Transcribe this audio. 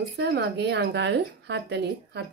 උස මගේ අඟල් 44.